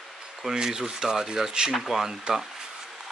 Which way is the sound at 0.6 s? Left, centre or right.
Centre.